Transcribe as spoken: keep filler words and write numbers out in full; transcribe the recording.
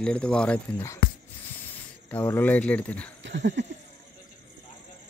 ఎడితే ఓవర్ అయిపోయిందిరా. టవర్లో లైట్లు ఎడితేనే.